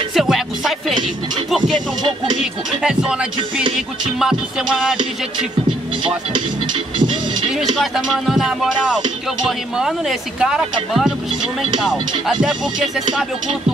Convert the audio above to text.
Seu ego sai ferido, porque trombou comigo. É zona de perigo, te mato sem um adjetivo. Bosta. Diz costa, mano, na moral, que eu vou rimando nesse cara, acabando com o instrumental. Até porque cê sabe, eu curto.